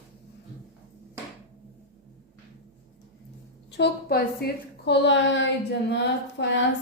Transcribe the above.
Çok basit, kolayca fayans.